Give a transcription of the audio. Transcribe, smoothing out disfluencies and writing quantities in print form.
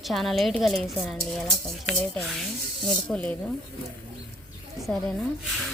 చాలా లేట్గా లేసానండి, ఎలా కొంచెం లేట్ అయింది, మెలకువ లేదు. సరేనా?